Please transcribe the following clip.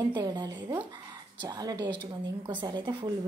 ఏం తేడా లేదు, చాలా టేస్ట్గా ఉంది. ఇంకోసారి అయితే ఫుల్.